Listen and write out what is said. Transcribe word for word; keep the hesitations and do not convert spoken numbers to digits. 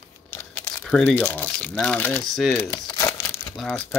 It's pretty awesome. Now this is last pack.